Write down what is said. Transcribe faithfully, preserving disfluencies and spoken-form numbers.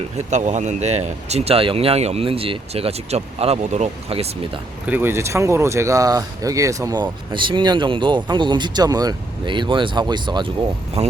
했다고 하는데 진짜 영향이 없는지 제가 직접 알아보도록 하겠습니다. 그리고 이제 참고로 제가 여기에서 뭐 한 십 년 정도 한국 음식점을 네, 일본에서 하고 있어가지고 방